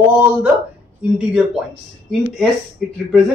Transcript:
All the interior points. Int s, it represents.